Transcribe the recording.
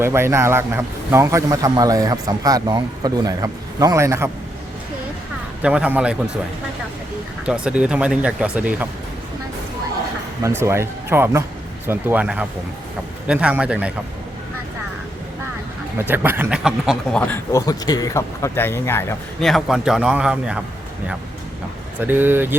วยใบน่ารักนะครับ น้องเขาจะมาทำอะไรครับ สัมภาษณ์น้องก็ดูหน่อยครับ น้องอะไรนะครับ เค้กค่ะ จะมาทำอะไรคนสวย มาเจาะสะดือค่ะ เจาะสะดือทำไมถึงอยากเจาะสะดือครับ มันสวยค่ะ มันสวยชอบเนาะส่วนตัวนะครับผมครับเดินทางมาจากไหนครับ มาจากบ้านค่ะ มาจากบ้านนะครับ น้องก็บอกโอเคครับเข้าใจง่ายๆแล้วเนี่ยครับก่อนเจาะน้องครับเนี่ยครับนี่ครับเนาะสะดือยิ้ม